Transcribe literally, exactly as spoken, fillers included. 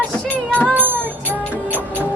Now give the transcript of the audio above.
আসিয়া যাইব।